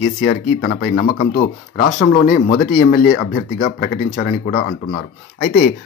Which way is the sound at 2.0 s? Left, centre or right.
Left.